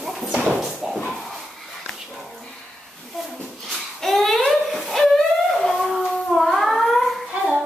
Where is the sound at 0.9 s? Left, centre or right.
Centre.